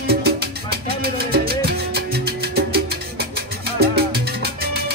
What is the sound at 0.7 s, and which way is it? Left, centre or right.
Music, right.